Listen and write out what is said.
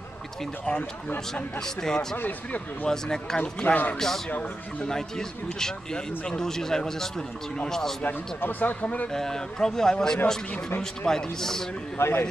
Between the armed groups and the state was in a kind of climax in the 90s, which in those years I was a student, university student. Probably I was mostly influenced by this.